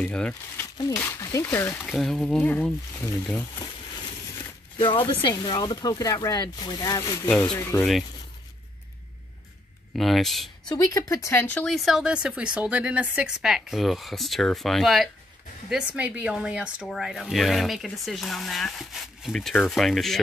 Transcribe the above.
Heather. I think they're... Can I hold on to one? There we go. They're all the same. They're all the polka dot red. Boy, that would be That is pretty. Nice. So we could potentially sell this if we sold it in a six-pack. Ugh, that's terrifying. But this may be only a store item. We're going to make a decision on that. It'd be terrifying to ship.